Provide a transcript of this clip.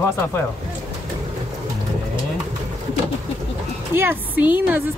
Nossa, Rafael. É. E assim nós